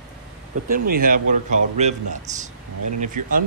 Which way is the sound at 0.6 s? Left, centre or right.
Right.